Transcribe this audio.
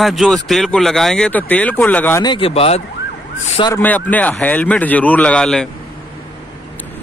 जो इस तेल को लगाएंगे तो तेल को लगाने के बाद सर में अपने हेलमेट जरूर लगा लें।